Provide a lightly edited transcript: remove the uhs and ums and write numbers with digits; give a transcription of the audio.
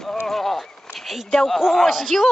Hé, do oars, joh.